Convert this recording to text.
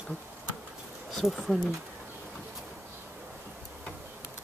So funny.